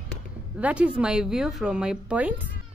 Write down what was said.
That is my view from my point.